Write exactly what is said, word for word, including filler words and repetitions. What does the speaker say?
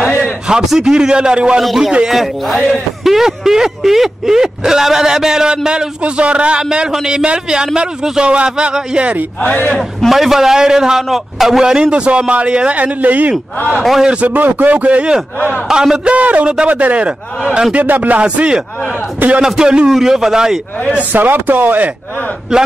Habsi kiirideelari waana gurigay eh. Labada meelood meel isku soo raac, meel xun iyo meel fiican meel isku soo waafaqa yeeri. May fadaayireed hano abwaaniinta Soomaaliyeed ana leeyin oo hirsa dhuux koowkeeya Ahmed Dheerowna daba dareera inti dhab lahasiya iyo naftoo li huuriyo fadaaye, sababta oo eh.